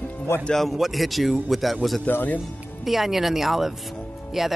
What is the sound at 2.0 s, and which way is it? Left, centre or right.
Speech, left.